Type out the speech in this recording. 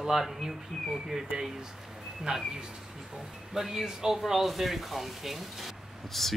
A lot of new people here today. He's not used to people. But he is overall a very calm king. Let's see.